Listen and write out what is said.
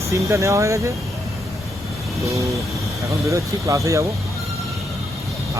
সিমটা নেওয়া হয়ে গেছে, তো এখন বেরোচ্ছি, ক্লাসে যাব।